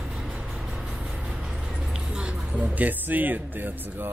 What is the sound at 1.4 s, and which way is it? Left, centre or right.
Music, centre.